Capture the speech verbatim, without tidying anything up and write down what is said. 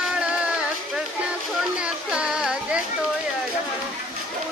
कृष्ण सोन्याचा देतोय ढाळ.